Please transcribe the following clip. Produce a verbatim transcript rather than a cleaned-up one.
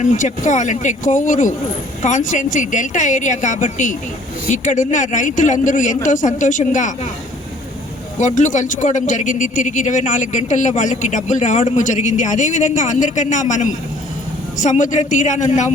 చెప్పుకోవాలంటే Kovur constituency delta area కాబట్టి ఇక్కడున్న రైతులందరూ ఎంతో సంతోషంగా వడ్లు కొలుచుకోవడం జరిగింది. తిరిగి ఇరవై నాలుగు గంటల్లో వాళ్ళకి డబ్బులు రావడము జరిగింది. అదేవిధంగా అందరికన్నా మనం సముద్ర తీరానున్నాం.